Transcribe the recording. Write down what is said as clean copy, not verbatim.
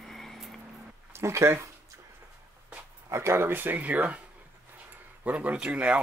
Okay, I've got everything here. What I'm going to do now